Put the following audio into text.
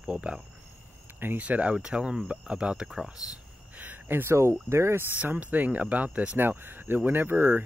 About? And he said, I would tell them about the cross. And so there is something about this. Now, whenever